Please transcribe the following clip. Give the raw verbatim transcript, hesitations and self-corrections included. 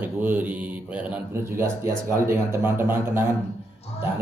Gue di Perjalanan Penuh juga setia sekali dengan teman-teman kenangan.